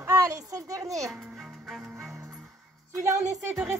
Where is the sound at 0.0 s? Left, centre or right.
Right.